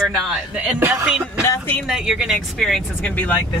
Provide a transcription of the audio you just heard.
We're not. And nothing that you're going to experience is going to be like this.